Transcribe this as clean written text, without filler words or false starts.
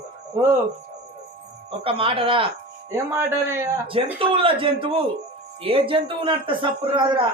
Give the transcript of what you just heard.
ఓ ఒక మాటరా. ఏం మాటనయ్యా? జంతువుల జంతువు ఏ జంతువు నడితే సప్పుడు రాదురా?